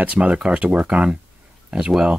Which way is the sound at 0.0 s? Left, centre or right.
Centre.